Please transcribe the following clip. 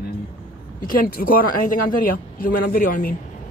You can't record anything on video. Zoom in on video, I mean.